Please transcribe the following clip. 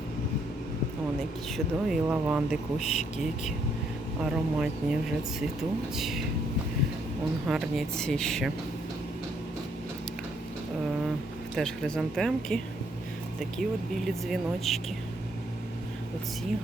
Вон які чудові лаванди, кущики, які ароматні вже цвітуть. Вон гарні ці ще. Теж хризантемки. Такі от білі дзвіночки. Оці.